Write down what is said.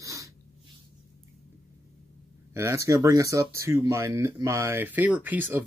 And that's going to bring us up to my favorite piece of